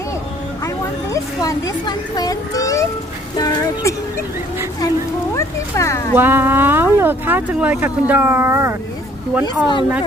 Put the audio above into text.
I want this one. This one 20, 30 and 40 baht. ว้าวเหลือค่าจังเลยค่ะคุณดอ You want all นะ